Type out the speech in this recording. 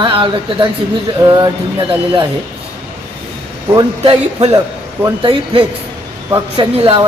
रक्तदान शिबिर ठेवण्यात आलेलं आहे. कोणताही फलक, कोणताही फ्लेक्स पक्षांनी लावा.